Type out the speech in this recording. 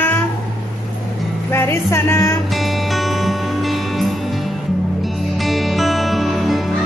Where is Sana?